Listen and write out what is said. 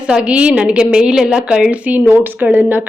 ಆಗಿ ನನಗೆ ಮೇಲೆಲ್ಲ ಕಳಿಸಿ ನೋಟ್ಸ್ಗಳನ್ನು.